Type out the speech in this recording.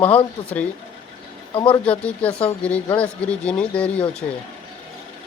મહંત શ્રી અમરજતી કેશવગીરી ગણેશગીરીજીની દેરીઓ છે.